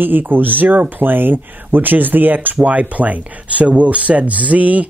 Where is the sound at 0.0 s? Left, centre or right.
Right.